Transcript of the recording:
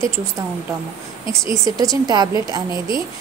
చూస్తూ ఉంటాము. నెక్స్ట్ ఈ సిట్రజిన్ ట్యాబ్లెట్ అనేది